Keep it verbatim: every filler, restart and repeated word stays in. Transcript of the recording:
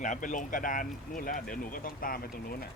หลังไปลงกระดานนู่นแล้ว เดี๋ยวหนูก็ต้องตามไปตรงนู้นอ่ะ